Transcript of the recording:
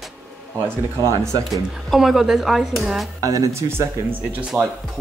Oh, it's going to come out in a second. Oh my god, there's ice in there. And then in 2 seconds, it just